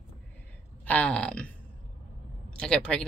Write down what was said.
I got pregnant.